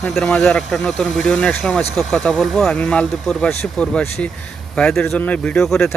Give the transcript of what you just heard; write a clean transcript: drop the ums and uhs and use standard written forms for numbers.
আপনাদের মাঝে আর একটা নতুন ভিডিও নিয়ে আসলাম। আজকে কথা বলবো আমি মালদ্বীপ প্রবাসী ভাইদের জন্য ভিডিও করে।